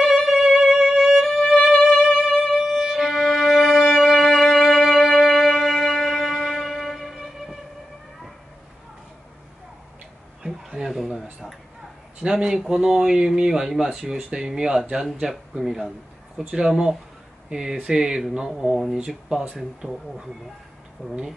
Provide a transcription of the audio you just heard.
はい、ありがとうございました。ちなみにこの弓は、今使用した弓はジャン・ジャック・ミラン。こちらも、セールの20%オフのところに。